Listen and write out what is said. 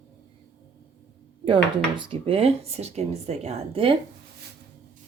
Gördüğünüz gibi sirkemiz de geldi.